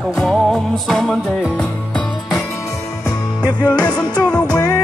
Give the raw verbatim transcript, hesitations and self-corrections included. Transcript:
A warm summer day. If you listen to the wind.